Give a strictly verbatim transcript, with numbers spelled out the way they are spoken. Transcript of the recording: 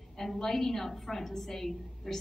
And lighting out front to say there's